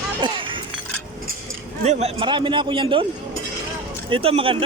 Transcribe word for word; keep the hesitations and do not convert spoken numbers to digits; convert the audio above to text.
Hindi, ma- marami na ako yan doon. Ito maganda.